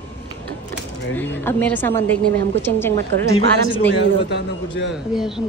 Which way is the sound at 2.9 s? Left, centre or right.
Right.